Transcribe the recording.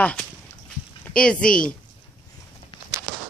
Izzy.